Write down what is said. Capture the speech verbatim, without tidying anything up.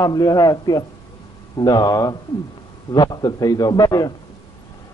لێ هاتیە. نا، ضبط پیدا. بله.